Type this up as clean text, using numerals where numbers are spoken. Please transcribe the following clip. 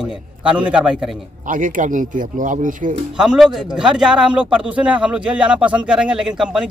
कानूनी कार्रवाई करेंगे। आगे क्या रणनीति आप लोग? आप इसके हम लोग घर जा रहा, हम लोग प्रदूषण है, हम लोग जेल जाना पसंद करेंगे, लेकिन कंपनी।